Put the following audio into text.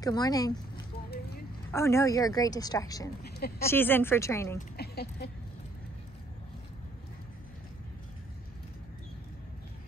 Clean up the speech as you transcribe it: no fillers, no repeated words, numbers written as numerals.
Good morning. Oh no, you're a great distraction. She's in for training.